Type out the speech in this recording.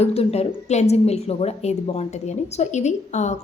అడుగుతుంటారు క్లెన్జింగ్ మిల్క్లో కూడా ఏది బాగుంటుంది అని. సో ఇవి.